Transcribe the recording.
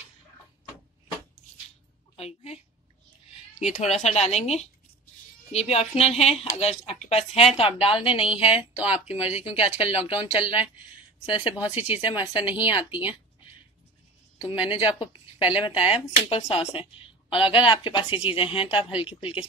और ये थोड़ा सा डालेंगे, ये भी ऑप्शनल है, अगर आपके पास है तो आप डाल दें, नहीं है तो आपकी मर्ज़ी, क्योंकि आजकल लॉकडाउन चल रहा है, तो ऐसे बहुत सी चीज़ें मैसर नहीं आती हैं। तो मैंने जो आपको पहले बताया वो सिंपल सॉस है, और अगर आपके पास ये चीज़ें हैं तो आप हल्की फुल्की।